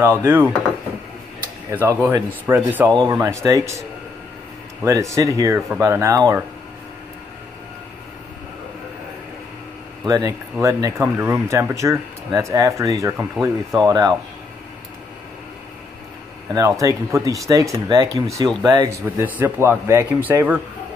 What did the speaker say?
What I'll do is I'll go ahead and spread this all over my steaks. Let it sit here for about an hour, letting it come to room temperature. And that's after these are completely thawed out. And then I'll take and put these steaks in vacuum sealed bags with this Ziploc vacuum saver.